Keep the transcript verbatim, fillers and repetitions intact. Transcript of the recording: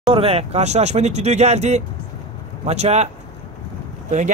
Ve karşılaşmanın ilk düdüğü geldi. Maça.